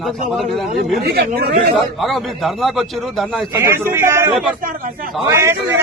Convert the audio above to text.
సంబంధం లేదండి. మీరు ధర్నాకు వచ్చారు, ధర్నా ఇస్తాను చెప్పారు. పేపర్.